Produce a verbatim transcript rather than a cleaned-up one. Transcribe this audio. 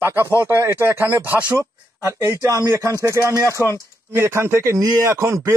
পাকা ফলটা এটা এখানে ভাসুক, আর এইটা আমি এখান থেকে আমি এখন আমি এখান থেকে নিয়ে এখন।